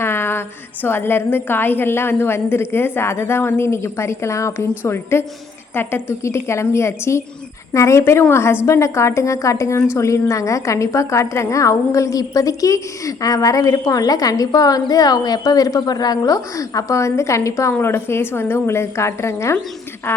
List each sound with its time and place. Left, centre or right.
0.0 s a woman's voice: left